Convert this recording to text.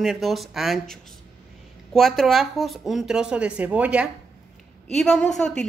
Poner dos anchos, 4 ajos, un trozo de cebolla y vamos a utilizar.